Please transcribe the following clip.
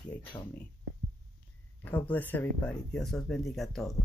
Told me. God bless everybody. Dios los bendiga a todos.